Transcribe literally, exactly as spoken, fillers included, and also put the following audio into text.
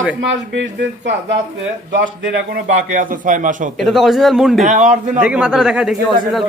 পাঁচ মাস বিশ দিন চা- যাচ্ছে, দশ দিন এখনো বাকি আছে ছয় মাস হতে। এটা তো অরিজিনাল মুন্ডি। হ্যাঁ, অরিজিনাল। দেখি মাথাটা দেখাই, দেখি অরিজিনাল।